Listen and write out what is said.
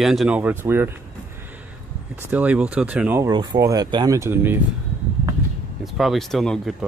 Engine over, it's weird. It's still able to turn over with all that damage underneath. It's probably still no good, but.